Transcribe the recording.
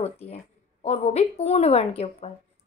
होती है, और वो भी पूर्ण वर्ण के ऊपर।